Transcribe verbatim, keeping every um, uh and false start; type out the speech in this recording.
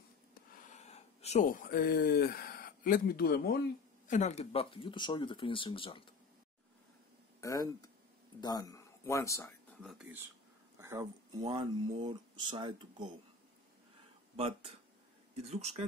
So, uh, let me do them all and I'll get back to you to show you the finishing result. And done. One side, that is. I have one more side to go. But it looks kind